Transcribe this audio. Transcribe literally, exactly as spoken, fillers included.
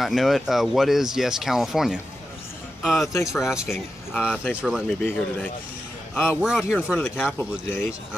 Not know it, uh, what is Yes California? Uh, thanks for asking. Uh, thanks for letting me be here today. Uh, we're out here in front of the Capitol today.